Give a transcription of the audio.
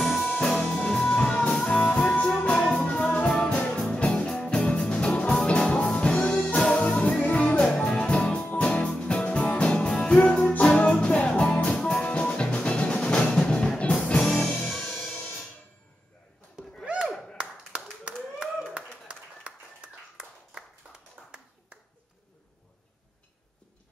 Get your motor running. Do the jump, baby. Do the jump now.